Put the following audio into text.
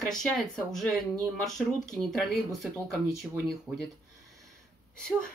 Сокращается, уже ни маршрутки, ни троллейбусы, толком ничего не ходит. Все.